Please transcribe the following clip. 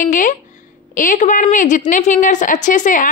एक बार में जितने फिंगर्स अच्छे से आ